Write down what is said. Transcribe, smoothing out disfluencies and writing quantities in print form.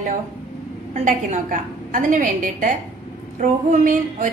ഉണ്ടാക്കി നോക്കാം. അതിന് വേണ്ടിയിട്ട് റൂഹു മീൻ 1